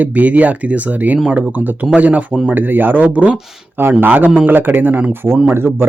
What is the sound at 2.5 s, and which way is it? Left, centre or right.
Speech, right.